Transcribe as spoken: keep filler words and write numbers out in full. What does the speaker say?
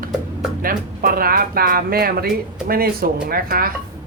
น้ำปลาร้าตาแม่มะลิไม่ได้ส่งนะคะ